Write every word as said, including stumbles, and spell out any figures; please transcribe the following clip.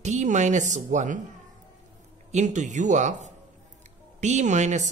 T minus one into u of t minus.